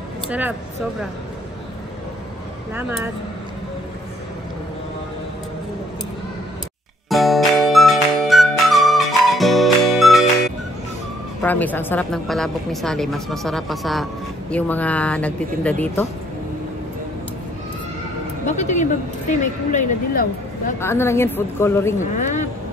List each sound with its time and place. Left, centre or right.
0.3 s a woman's voice: centre
2.7 s a woman's voice: centre
7.1 s music: centre
11.4 s a woman's voice: centre
18.6 s speech: left
20.8 s a woman's voice: centre
22.0 s speech: left